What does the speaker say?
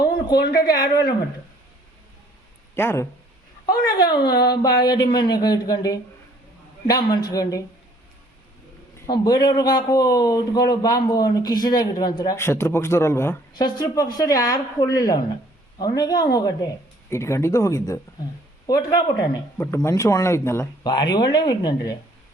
ಅವನು ಕೊಂಡದ್ದು ಯಾರು ಅಲ್ಲ ಮತ್ತೆ. ಯಾರು? ಅವನಾಗ ಬಾ ಎಡಿ ಮನೆಗೆ ಇಟ್ಕೊಂಡು ಡಾಮ್ ಅನ್ಸ್ಕೊಂಡು ಅವ್ನು ಬೇರೆಯವ್ರಿಗೆ ಹಾಕೋ ಇಟ್ಕೊಳ್ಳೋ ಬಾಂಬು ಅವನು ಕಿಸಿದಾಗ ಇಟ್ಕೊಂತಾರ. ಶತ್ರು ಪಕ್ಷದವ್ರಲ್ವಾ? ಶಸ್ತ್ರ ಪಕ್ಷದವ್ರು ಯಾರು ಕೊಡಲಿಲ್ಲ ಅವನ್ನ, ಅವನಿಗೆ ಅವ್ನು ಹೋಗತ್ತೆ. ಇಟ್ಕೊಂಡಿದ್ದು ಹೋಗಿದ್ದು. ಒಟ್ಕೊಬಿಟ್ಟಾನೆ. ಬಟ್ ಮನುಷ್ಯ ಒಳ್ಳೆ ಇದ್ನಲ್ಲ. ಭಾರಿ ಒಳ್ಳೆ ಇದ್ನನ್ರಿ.